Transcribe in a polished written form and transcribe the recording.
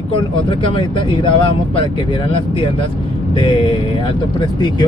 Con otra camarita y grabamos para que vieran las tiendas de alto prestigio.